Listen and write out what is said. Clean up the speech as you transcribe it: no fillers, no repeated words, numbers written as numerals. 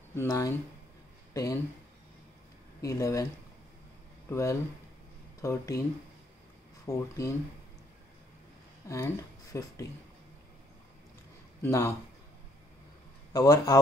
9, 10, 11, 12, 13, 14 and 15. Now our